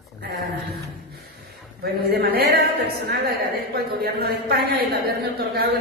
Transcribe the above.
Bueno, y de manera personal agradezco al Gobierno de España el haberme otorgado.